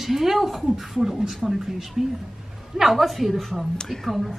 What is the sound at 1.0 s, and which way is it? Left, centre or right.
A woman's voice, centre.